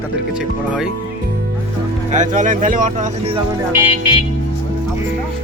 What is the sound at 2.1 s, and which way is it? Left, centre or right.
Speech, centre.